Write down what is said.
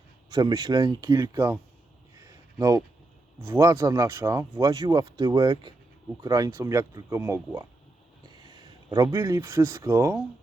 Przemyśleń kilka. No, władza nasza właziła w tyłek Ukraińcom, jak tylko mogła. Robili wszystko,